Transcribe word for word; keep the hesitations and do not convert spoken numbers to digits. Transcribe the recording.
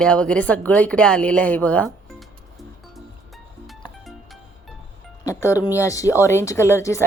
वगैरे सगळं इकडे आलेलं आहे बघा. तर मी अशी ऑरेंज कलरची.